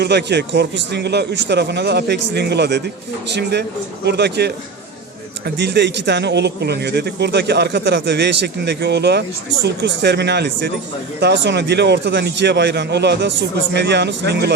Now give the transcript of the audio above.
Buradaki corpus lingula, üç tarafına da apex lingula dedik. Şimdi buradaki dilde iki tane oluk bulunuyor dedik. Buradaki arka tarafta V şeklindeki oluğa sulcus terminalis dedik. Daha sonra dili ortadan ikiye ayıran oluğa da sulcus medianus lingula.